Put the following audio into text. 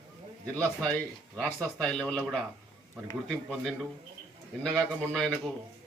జిల్లా స్థాయి, రాష్ట్ర స్థాయి లెవెల్లో కూడా మరి గుర్తింపు పొందిండు. నిన్నగాక మొన్న ఆయనకు.